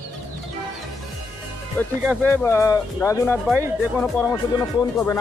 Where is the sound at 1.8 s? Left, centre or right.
Centre.